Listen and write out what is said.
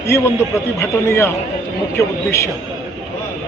ಈ ಒಂದು ಪ್ರತಿಭಟನೆಯ ಮುಖ್ಯ ಉದ್ದೇಶ.